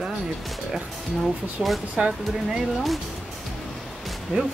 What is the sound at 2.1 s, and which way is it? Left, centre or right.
Speech, centre.